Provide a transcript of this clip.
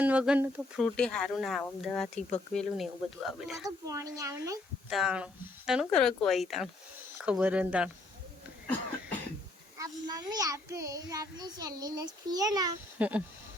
વગરનું તો ફ્રૂટ એ સારું ના આવે, દવાથી પકવેલું ને એવું બધું આવે. તો પાણી આવે નહીં. તાણ તણું કરવા કોઈ તાણ ખબર ને તાણ. મમ્મી, આપણે શેરડી રસ પીએ ને.